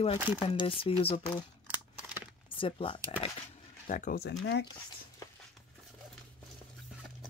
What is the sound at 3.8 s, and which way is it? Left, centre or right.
Speech, left.